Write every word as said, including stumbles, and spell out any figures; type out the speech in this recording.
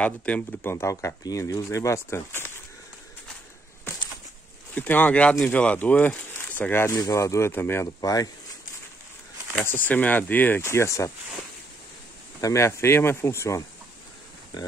Do tempo de plantar o capim ali, usei bastante. Aqui tem uma grade niveladora. Essa grade niveladora também é do pai. Essa semeadeira aqui, essa tá meio feia, mas funciona.